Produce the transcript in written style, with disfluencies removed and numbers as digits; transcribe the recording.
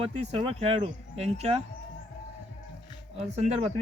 गावातील सर्व खेळाडू यांच्या संदर्भात.